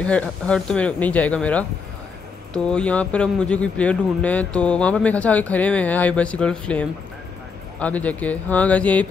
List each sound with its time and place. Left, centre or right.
0.0 s speech: centre